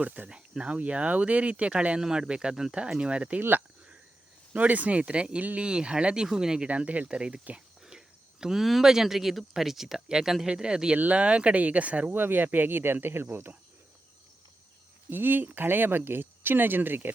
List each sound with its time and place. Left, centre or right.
0.0 s speech: right
0.3 s speech: centre
4.5 s speech: right; by 6.7 s centre
6.7 s speech: right
15.1 s speech: right